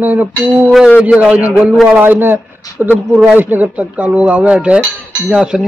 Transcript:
पूरा एरिया का गोलू वाला इन्हें उधमपुर राइस नगर तक का लोग आवे है। यहाँ शनि।